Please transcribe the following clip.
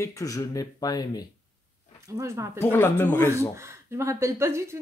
Que je n'ai pas aimé. Moi, je me rappelle pas du Pour la même tout. Raison. Je me rappelle pas du tout.